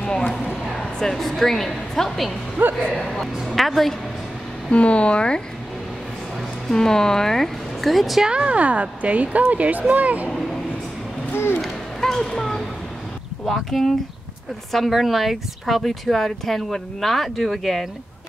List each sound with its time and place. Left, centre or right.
0.0 s a sound: centre
0.9 s speech: centre
2.8 s speech: centre
3.4 s speech: centre
4.6 s speech: left
6.7 s speech: centre
8.2 s speech: centre
11.3 s speech: left
11.6 s a sound: centre
13.5 s speech: centre